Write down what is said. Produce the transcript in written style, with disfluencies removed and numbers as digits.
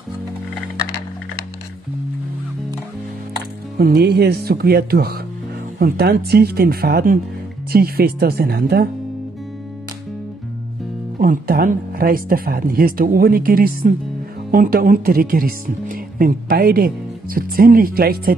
Und nähe es so quer durch. Und dann ziehe ich den Faden, ziehe ich fest auseinander. Und dann reißt der Faden. Hier ist der obere gerissen und der untere gerissen. Wenn beide so ziemlich gleichzeitig